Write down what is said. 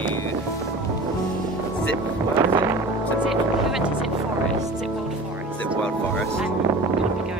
Zip, where is it? Zip, we went to Zip Forest, Zip World Forest. Zip World Forest. And we're going to be going.